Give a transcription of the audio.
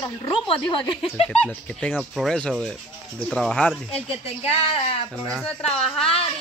Rumbos, dijo aquel. El que tenga progreso de trabajar. El que tenga progreso de trabajar.